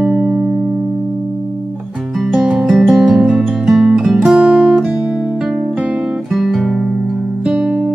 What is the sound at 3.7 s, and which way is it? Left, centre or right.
Guitar, centre.